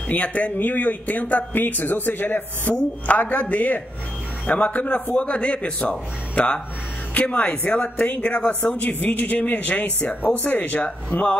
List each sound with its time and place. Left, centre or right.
0.1 s speech: left
8.2 s speech: left